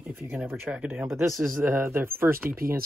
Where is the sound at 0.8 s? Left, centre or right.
Right.